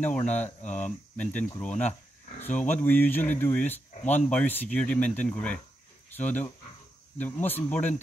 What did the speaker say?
Kurna maintain kuribo na. So what we usually do is one biosecurity maintain kure. So the most important